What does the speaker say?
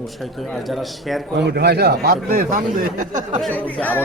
উৎসাহিত হয়। আর যারা শেয়ার করে সকলকে আবার।